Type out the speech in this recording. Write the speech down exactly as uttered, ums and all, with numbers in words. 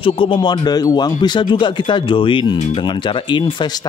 Cukup memadai uang, bisa juga kita join dengan cara investasi.